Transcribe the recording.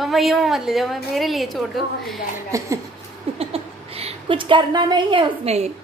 मम्मा ये मत ले जाओ, मैं मेरे लिए छोड़ दो। कुछ करना नहीं है उसमें।